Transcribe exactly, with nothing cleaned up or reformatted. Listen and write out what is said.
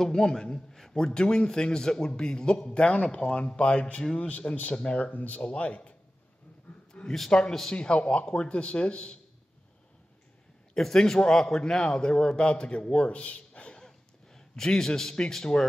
The woman were doing things that would be looked down upon by Jews and Samaritans alike. You starting to see how awkward this is? If things were awkward now, they were about to get worse. Jesus speaks to her.